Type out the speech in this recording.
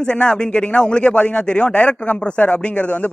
என்ன அப்படின்னு கேட்டீங்கன்னா உங்களுக்கே பாத்தீங்கன்னா தெரியும், டைரக்ட் கம்ப்ரஸர் அப்படிங்கிறது வந்து.